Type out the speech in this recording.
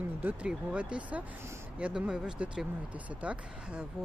Дотримуватися. Я думаю, ви ж дотримуєтеся, так?